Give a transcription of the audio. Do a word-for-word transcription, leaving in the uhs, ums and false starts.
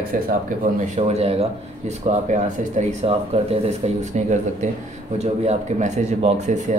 Access आपके phone में show हो जाएगा, जिसको आप यहाँ से इस तरीके से ऑफ करते हैं तो इसका यूज़ नहीं कर सकते। वो जो भी आपके मैसेज बॉक्सेस या।